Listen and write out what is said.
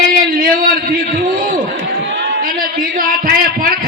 એ લેવર દીધું અને બીજો હાથ પણ.